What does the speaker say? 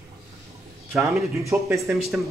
Kamil'i dün çok beslemiştim.